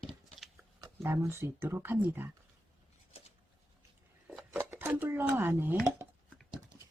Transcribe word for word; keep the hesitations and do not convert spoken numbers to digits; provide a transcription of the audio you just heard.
남을 수 있도록 합니다. 텀블러 안에.